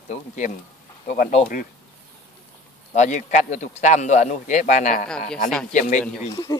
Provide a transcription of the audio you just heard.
ទៅចិញ្ចឹមទៅបានដុះឫសដល់យើងកាត់យកទៅផ្សាំទៅអានោះចេះបានអានេះចិញ្ចឹមមែកវិញ។